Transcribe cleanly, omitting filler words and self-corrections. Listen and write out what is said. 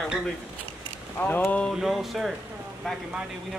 We're leaving. No, no, sir. Back in my day, we never.